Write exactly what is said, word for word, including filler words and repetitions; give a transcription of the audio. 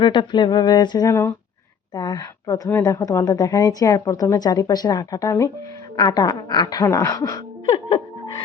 একটা ফ্লেভার বেরিয়েছে জানো। তা প্রথমে দেখো তোমাদের দেখা নিচ্ছি। আর প্রথমে চারিপাশের আঠাটা আমি আটা আঠা না।